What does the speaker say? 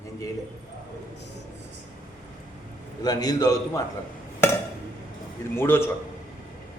నేను చేయలే. ఇలా నీళ్ళు తాగుతూ మాట్లాడు. ఇది మూడో చోట.